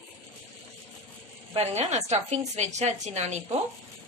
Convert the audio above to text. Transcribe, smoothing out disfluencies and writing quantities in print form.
பாருங்க, நான் ஸ்டஃபிங்ஸ் வச்சாச்சு. நான் இப்போ.